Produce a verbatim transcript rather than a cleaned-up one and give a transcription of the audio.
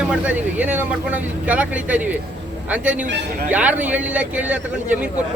ಮಾಡ್ತಾ ಇದೀವಿ, ಏನೇನೋ ಮಾಡ್ಕೊಂಡು ನಾವು ಇಲ್ಲಿ ಕಾಲ ಕಳೀತಾ ಇದೀವಿ ಅಂತ ನೀವು ಯಾರನ್ನ ಹೇಳಿಲ್ಲ ಕೇಳಿಲ್ಲ ತಗೊಂಡು ಜಮೀನು ಕೊಟ್ಟು.